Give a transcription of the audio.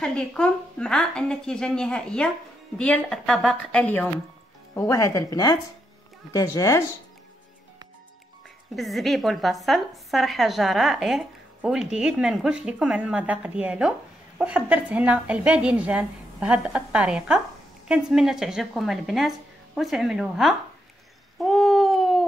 خليكم مع النتيجة النهائية ديال الطبق اليوم. هو هذا البنات، الدجاج بالزبيب والبصل، الصراحة جا رائع ولذيذ، ما نقولش لكم على المذاق ديالو. وحضرت هنا الباذنجان بهذه الطريقة، كنتمنى تعجبكم البنات وتعملوها.